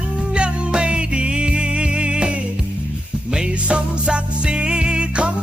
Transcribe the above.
ยังไม่ดี ไม่สมศักดิ์ศรีของ